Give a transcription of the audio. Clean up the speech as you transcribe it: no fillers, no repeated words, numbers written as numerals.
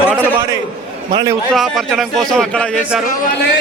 పాటలు పాడి మనల్ని ఉత్సాహపరచడం కోసం అక్కడ చేశారు.